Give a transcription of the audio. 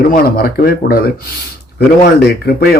பெருமாளை மறக்கவே கூடாது. பெருமாளுடைய கிருப்பையை